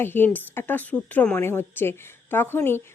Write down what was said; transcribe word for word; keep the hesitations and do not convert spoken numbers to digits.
Hints, একটা সূত্র মনে হচ্ছে। তখনই।